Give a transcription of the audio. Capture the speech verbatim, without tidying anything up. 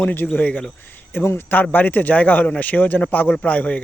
মনোযোগী হয়ে গেল এবং তার বাড়িতে জায়গা হলো না, সেও যেন পাগল প্রায় হয়ে গেল।